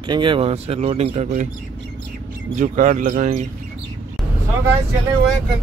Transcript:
कहेंगे वहाँ से लोडिंग का कोई जुगाड़ लगाएंगे। सो गाइस चले हुए।